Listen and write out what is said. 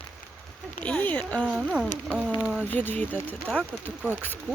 І ну, відвідати так, от таку екскурсію.